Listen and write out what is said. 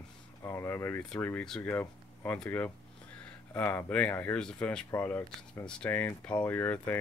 I don't know, maybe 3 weeks ago, a month ago. But anyhow, here's the finished product. It's been stained, polyurethane.